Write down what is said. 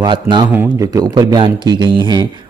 ना हों जो कि ऊपर बयान की गई हैं।